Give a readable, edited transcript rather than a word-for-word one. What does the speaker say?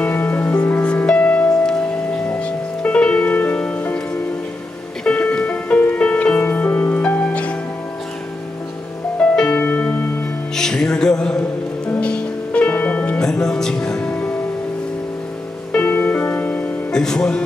Je suis un gars ben ordinaire. Des fois,